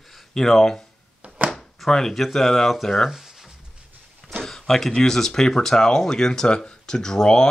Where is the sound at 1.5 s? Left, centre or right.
Centre.